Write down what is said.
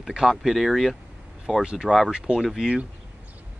The cockpit area, as far as the driver's point of view.